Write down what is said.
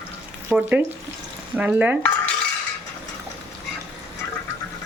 போட்டு நல்லா.